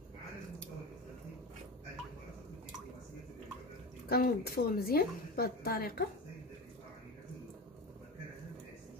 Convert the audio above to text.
كنوظفوه مزيان بهذه الطريقة.